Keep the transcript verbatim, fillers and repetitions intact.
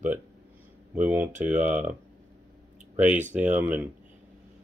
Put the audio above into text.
But we want to uh, raise them and.